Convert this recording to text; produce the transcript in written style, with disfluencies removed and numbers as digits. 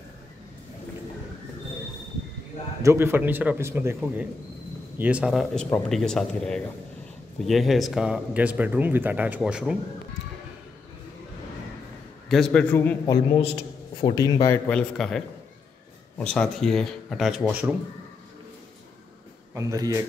जो भी फर्नीचर आप इसमें देखोगे ये सारा इस प्रॉपर्टी के साथ ही रहेगा। तो ये है इसका guest bedroom with attach washroom. Guest bedroom almost 14 by 12 का है और साथ ही है अटैच वॉशरूम। अंदर ही एक।